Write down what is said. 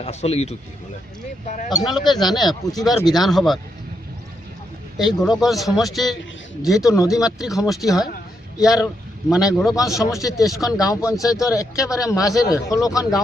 আচল ইটো কি মানে? আপোনালোকে জানে, প্ৰতিবাৰ বিধানসভাত এই গোলকগঞ্জ সমষ্টিৰ যিহেতু নদী মাতৃক সমষ্টি হয়, ইয়াৰ মানে গোলকগঞ্জ সমষ্টিৰ 23খন গাঁও পঞ্চায়তৰ একেবাৰে মাজেৰে 16খন গাঁও।